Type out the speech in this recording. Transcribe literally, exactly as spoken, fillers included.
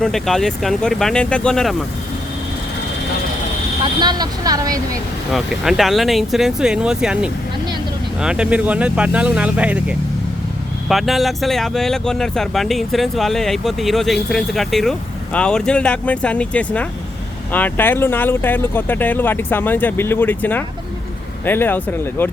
ఉంటే కాల్ చేసి కనుక్కోరి. బండి ఎంత కొన్నారమ్మా? పద్నాలుగు లక్షల అరవై ఐదు వేలు. ఓకే, అంటే అందులోనే ఇన్సూరెన్స్, ఎన్ఓసి అన్నీ? అన్నీ అందులోనే. అంటే మీరు కొన్నది పద్నాలుగు నలభై ఐదుకే. పద్నాలుగు లక్షల యాభై వేలకు కొన్నారు సార్ బండి. ఇన్సూరెన్స్ వాళ్ళే అయిపోతే ఈరోజే ఇన్సూరెన్స్ కట్టిర్రు. ఆ, ఒరిజినల్ డాక్యుమెంట్స్ అన్ని ఇచ్చేసిన. ఆ, టైర్లు నాలుగు టైర్లు కొత్త టైర్లు, వాటికి సంబంధించిన బిల్లు కూడా ఇచ్చిన. లేదు లేదు, అవసరం లేదు.